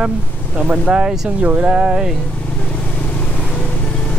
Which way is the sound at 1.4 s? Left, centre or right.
Right.